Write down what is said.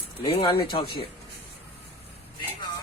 45268။